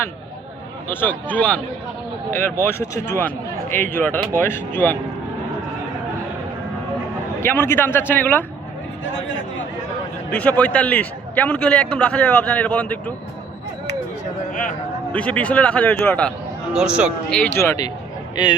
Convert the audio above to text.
দর্শক জুয়ান, এর বয়স হচ্ছে জুয়ান, এই জোড়াটার বয়স জুয়ান। কেমন কি দাম চাচ্ছেন এগুলা? 245। কেমন কি হলে একদম রাখা যাবে বাবজান, এটা বলেন তো একটু। 220 হলে রাখা যাবে জোড়াটা। দর্শক এই জোড়াটি, এই।